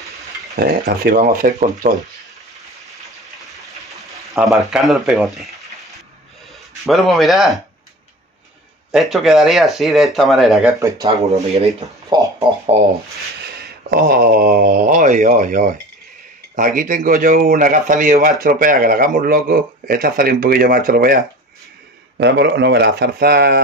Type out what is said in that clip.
Así vamos a hacer con todo. A marcando el pegote. Bueno, pues mirad. Esto quedaría así de esta manera. Qué espectáculo, Miguelito. ¡Oh, oh, oh! ¡Oh, ay, ay, ay! Aquí tengo yo una que ha salido más estropeada, que la hagamos loco. Esta ha salido un poquillo más estropeada. No, la zarza.